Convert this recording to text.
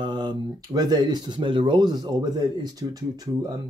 Whether it is to smell the roses or whether it is to